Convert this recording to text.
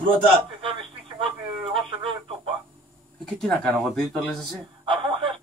Πρώτα. Ό,τι θέλεις στοίχημα, ότι εγώ σου λέω η Τούμπα. Και τι να κάνω εγώ, επειδή το λες εσύ. Αφού χθες.